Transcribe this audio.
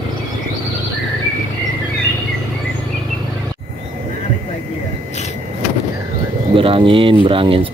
Berangin, berangin.